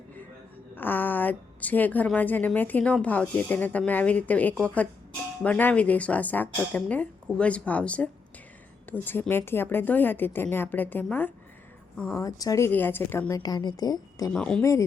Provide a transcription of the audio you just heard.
આ જે ઘરમાં જેને મેથી ન ભાવતી હોય તેને તમે આવી રીતે એક વખત બનાવી દેશો આ શાક તો તમને ખૂબ જ ભાવશે. તો જે મેથી આપણે ધોઈ હતી તેને આપણે તેમાં ચડી ગયા છે ટમેટાને તે તેમાં ઉમેરી.